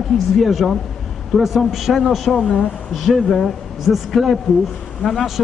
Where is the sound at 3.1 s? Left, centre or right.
Left.